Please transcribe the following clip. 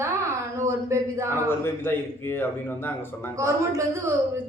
இன்னும் ஒரு பேபி தான். ஆனால் ஒரு பேபி தான் இருக்கு அப்படின்னு வந்து அங்கே சொன்னாங்க. கவர்மெண்ட்ல வந்து.